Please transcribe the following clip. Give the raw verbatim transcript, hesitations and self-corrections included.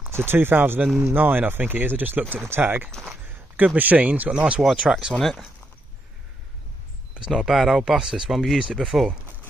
It's a two thousand and nine, I think it is. I just looked at the tag. Good machine, it's got nice wide tracks on it. It's not a bad old bus, this one. We've used it before.